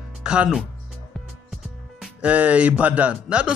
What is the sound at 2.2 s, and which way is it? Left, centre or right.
Speech, right.